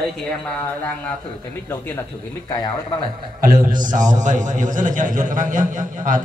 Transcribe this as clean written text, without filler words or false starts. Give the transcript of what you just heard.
Đây thì em đang thử cái mic đầu tiên là thử cái mic cài áo đấy các bác này. Alo 6 7 tiếng rất là nhạy luôn các bác nhé.